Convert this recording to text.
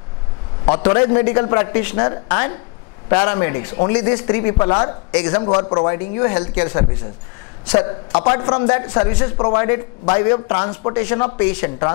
Authorized medical practitioner and paramedics. Only these three people are exempt who are providing you healthcare services. Sir, apart from that, services provided by way of transportation of patient.